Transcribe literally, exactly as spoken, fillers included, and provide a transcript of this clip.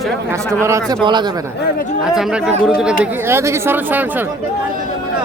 Customer আছে, বলা যাবে না। আচ্ছা, আমরা একটা গরু দুটো দেখি। এ দেখি, সরেন সরেন সরেন।